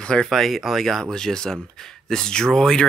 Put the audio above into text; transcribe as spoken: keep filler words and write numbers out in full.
Clarify, all I got was just um this droid.